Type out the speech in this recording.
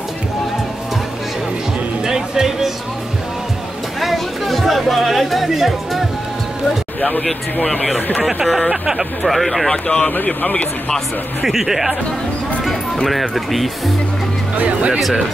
Thanks, David. Hey, what's up, bro? Nice to see you. Yeah, I'm going to get chicken wing. I'm going to get a burger. Burger. Get a hot dog. Maybe I'm going to get some pasta. Yeah. I'm going to have the beef. Oh, yeah. That's it.